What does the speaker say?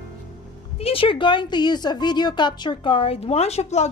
Since you're going to use a video capture card, once you plug